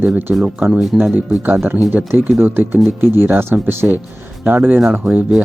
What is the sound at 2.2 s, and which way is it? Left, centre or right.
Speech, right.